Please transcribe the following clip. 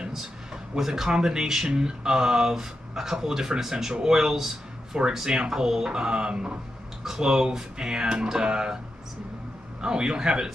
With a combination of a couple of different essential oils, for example, clove and oh, you don't have it.